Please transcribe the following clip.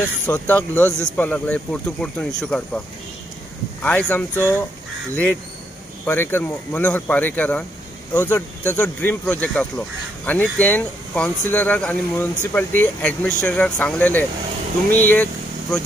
स्वताक लज दिसपाक लागला परतून परतून इशू काडपाक. आयज आमचो लेट पारेकर, मनोहर पारेकरान हो तेचो ड्रीम प्रोजेक्ट आसलो आनी तेन कावन्सिलराक आनी म्युनिसिपालिटी एडमिनिस्ट्रेटराक सांगलेले, तुमी एक.